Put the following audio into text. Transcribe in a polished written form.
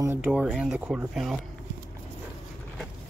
On the door and the quarter panel.